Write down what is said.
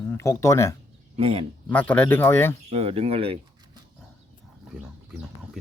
หกตัวเนี่ย แม่น มักตัวใดดึงเอาเอง เออ ดึงก็เลย พี่น้องพี่น้องพี่